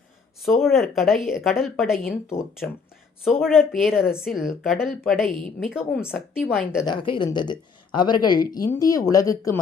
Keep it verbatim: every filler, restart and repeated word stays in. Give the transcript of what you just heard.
சோழர் கடை கடல்படையின் தோற்றம். சோழர் பேரரசில் கடல் படை மிகவும் சக்தி வாய்ந்ததாக இருந்தது. அவர்கள் இந்திய உலகுக்கு.